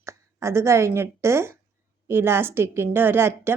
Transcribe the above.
അത് കഴിഞ്ഞിട്ട് ഇലാസ്റ്റിക്കിന്റെ ഒരറ്റം.